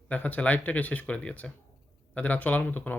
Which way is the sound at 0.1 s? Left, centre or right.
Centre.